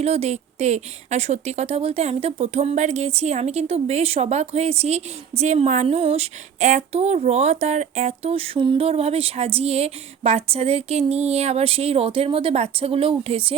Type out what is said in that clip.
দেখতে। আর সত্যি কথা বলতে আমি তো প্রথমবার গেছি, আমি কিন্তু বেশ অবাক হয়েছি যে মানুষ এত রথ আর এত সুন্দরভাবে সাজিয়ে বাচ্চাদেরকে নিয়ে, আবার সেই রথের মধ্যে বাচ্চাগুলো উঠেছে।